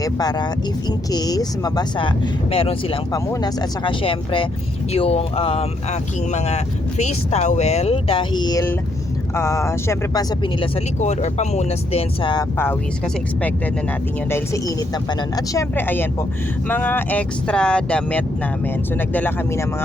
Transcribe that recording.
Para if in case mabasa, meron silang pamunas. At saka syempre yung aking mga face towel dahil syempre pansapin nila sa likod or pamunas din sa pawis kasi expected na natin yun dahil sa init ng panahon. At syempre ayan po, mga extra damit namin. So nagdala kami ng mga